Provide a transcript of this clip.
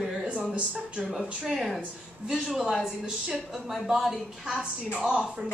Is on the spectrum of trans, visualizing the ship of my body casting off from the